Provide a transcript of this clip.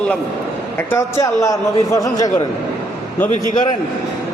বললাম, একটা হচ্ছে আল্লাহ নবীর প্রশংসা করেন, নবীর কি করেন?